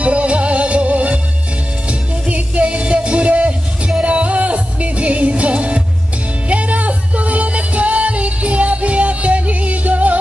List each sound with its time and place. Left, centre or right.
0.0 s music: right